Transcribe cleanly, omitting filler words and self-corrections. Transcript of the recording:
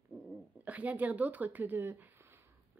rien dire d'autre que de